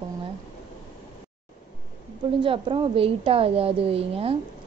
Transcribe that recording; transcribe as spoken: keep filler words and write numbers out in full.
புழிஞ்ச அப்புறம் வெயிட்டாக ஏதாவது வைங்க.